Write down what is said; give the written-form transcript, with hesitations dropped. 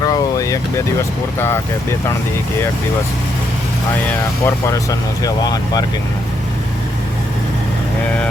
એક બે દિવસ પૂરતા કે 2-3 દી કે એક દિવસ અહીંયા કોર્પોરેશનનું છે વાહન પાર્કિંગનું.